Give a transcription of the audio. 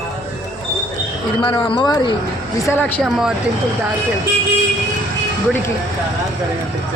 ఇది మనం అమ్మవారి విశాలాక్షి అమ్మవారి టెంపుల్ దారికి వెళ్తాం గుడికి.